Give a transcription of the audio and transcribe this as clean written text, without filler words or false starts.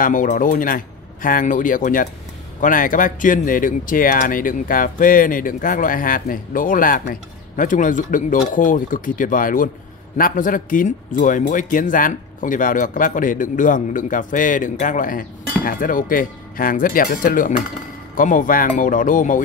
Màu đỏ đô như này, hàng nội địa của Nhật. Con này các bác chuyên để đựng chè này, đựng cà phê này, đựng các loại hạt này, đỗ lạc này. Nói chung là đựng đồ khô thì cực kỳ tuyệt vời luôn. Nắp nó rất là kín, ruồi muỗi kiến rán không thể vào được. Các bác có thể đựng đường, đựng cà phê, đựng các loại hạt rất là ok. Hàng rất đẹp, rất chất lượng này. Có màu vàng, màu đỏ đô, màu.